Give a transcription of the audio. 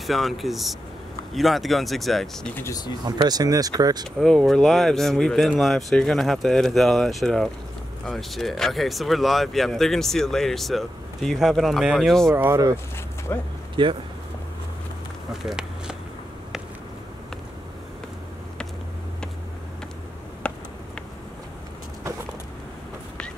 Found because you don't have to go in zigzags. You can just use. I'm pressing this, correct? Oh, we're live, and we've been live, so you're gonna have to edit all that shit out. Oh shit. Okay, so we're live, yeah, but they're gonna see it later, so. Do you have it on manual or auto? What? Yep. Okay.